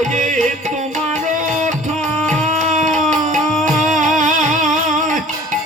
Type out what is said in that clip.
তোমার।